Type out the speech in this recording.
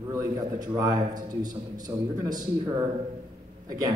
Really got the drive to do something. So you're going to see her again.